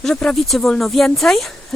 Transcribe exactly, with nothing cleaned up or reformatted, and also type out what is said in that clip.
Że prawicy wolno więcej,